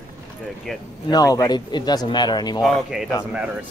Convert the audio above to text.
To get No, but it doesn't matter anymore. Oh, okay, it doesn't matter.